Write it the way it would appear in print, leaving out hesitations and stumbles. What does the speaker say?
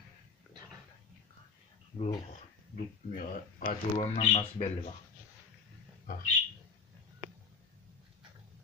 Yok, tutmuyor. Acı olanlar nasıl belli bak. Bak.